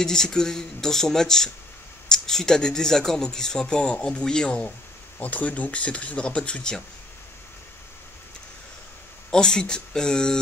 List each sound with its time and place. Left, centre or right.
0.0 s speech: centre
5.2 s speech: left
9.3 s speech: centre